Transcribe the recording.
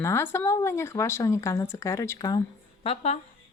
На замовленнях ваша унікальна цукерочка. Па-па!